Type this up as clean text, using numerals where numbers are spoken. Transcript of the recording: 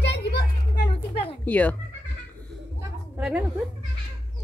Iya. Rene lho, Bud.